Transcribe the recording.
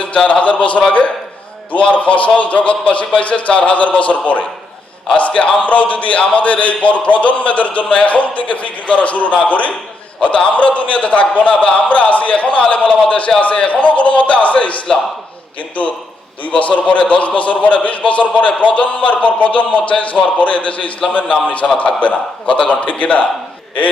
4000 বছর আগে, দোয়ার ফসল জগৎবাসী পাইছে 4000 বছর পরে। আজকে আমরাও যদি আমাদের এই প্রজন্মদের জন্য এখন থেকে ফিকির করা শুরু না করি, হয়তো আমরা দুনিয়াতে থাকবো না, বা আমরা আছি এখনো, আলেম ওলামা দেশে আছে, এখনো কোনো মতে আছে ইসলাম, কিন্তু 2 বছর পরে, 10 বছর পরে, 20 বছর পরে, প্রজন্মের পর প্রজন্ম চেঞ্জ হওয়ার পরে এদেশে ইসলামের নাম নিশানা থাকবে না। কথা কোন ঠিক কিনা? এই।